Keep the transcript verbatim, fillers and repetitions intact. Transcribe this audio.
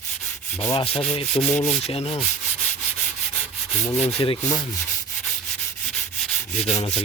Bawasan eh, tumulong si ano. Tumulong si Rickman. Dito naman sa